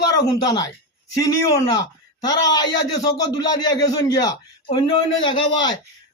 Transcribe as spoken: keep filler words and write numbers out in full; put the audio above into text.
আরো ঘুমতা নাই, চিনিও না। তারা আইয়া যে চকত দুলা দিয়া গেছেন গিয়া অন্য অন্য জায়গা পায়।